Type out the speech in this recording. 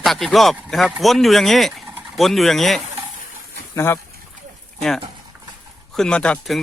ตักอีกรอบนะครับ วนอยู่อย่างนี้ วนอยู่อย่างนี้ นะครับ เนี่ย ขึ้นมาจากถึง